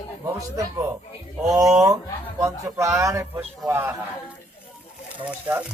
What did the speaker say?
ভবিষ্যতব্য ওম পঞ্চপ্রাণ স্বাহা। নমস্কার।